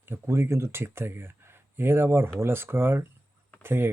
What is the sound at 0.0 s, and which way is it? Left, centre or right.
Speech, right.